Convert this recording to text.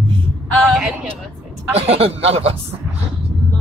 Any of us. None of us.